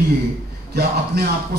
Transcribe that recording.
क्या अपने आप को।